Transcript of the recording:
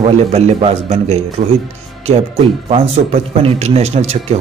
वाले बल्लेबाज बन गए। रोहित के अब कुल 555 इंटरनेशनल छक्के।